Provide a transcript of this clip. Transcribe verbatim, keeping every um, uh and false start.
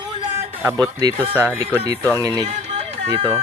Abot dito sa likod dito ang nginig dito.